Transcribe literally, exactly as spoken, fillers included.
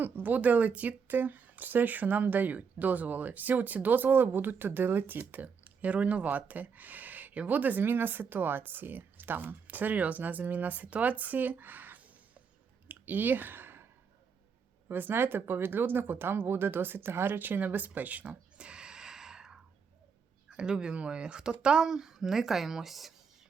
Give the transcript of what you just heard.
Буде летіти все, що нам дають, дозволи. Всі ці дозволи будуть туди летіти і руйнувати. І буде зміна ситуації там. Серйозна зміна ситуації. І, ви знаєте, по відлюднику там буде досить гаряче і небезпечно. Любі мої, хто там, никаємось.